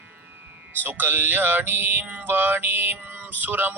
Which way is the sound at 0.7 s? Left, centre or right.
Right.